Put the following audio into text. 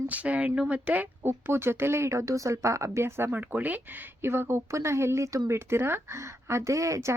ಹುಣಸೆಹಣ್ಣು ಮತ್ತು ಉಪ್ಪು ಜೊತೆಲೇ ಇಡೋದು ಸ್ವಲ್ಪ ಅಭ್ಯಾಸ ಮಾಡ್ಕೊಳ್ಳಿ. ಇವಾಗ ಉಪ್ಪನ್ನ ಎಲ್ಲಿ ತುಂಬಿಡ್ತೀರಾ ಅದೇ ಜಾಗ.